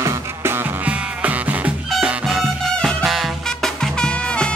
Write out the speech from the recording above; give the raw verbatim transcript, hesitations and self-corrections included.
(no speech)